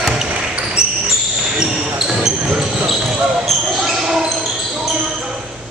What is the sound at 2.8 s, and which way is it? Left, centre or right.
Basketball bounce, centre.